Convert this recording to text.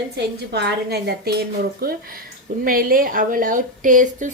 செஞ்சு பாருங்க இந்த தேன் முறுக்கு. உண்மையிலே அவ்வளவு டேஸ்ட்டு.